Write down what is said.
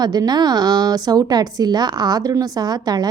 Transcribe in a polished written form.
ಅದನ್ನು ಸೌಟಾಡಿಸಿಲ್ಲ, ಆದ್ರೂ ಸಹ ತಳ.